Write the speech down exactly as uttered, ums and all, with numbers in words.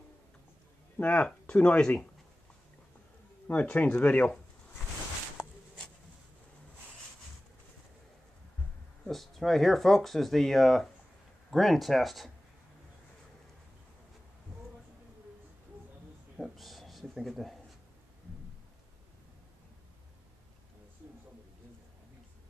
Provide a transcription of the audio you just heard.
Nah, too noisy. I'm gonna change the video. This right here, folks, is the uh, grin test. Oops, see if I can get the...